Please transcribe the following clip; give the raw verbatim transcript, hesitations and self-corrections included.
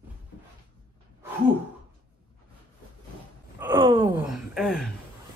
Whew. Oh, man.